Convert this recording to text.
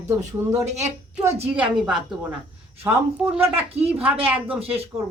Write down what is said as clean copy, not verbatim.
একদম সুন্দর, একটু জিরে আমি বাদ দেবো না, সম্পূর্ণটা কিভাবে একদম শেষ করব।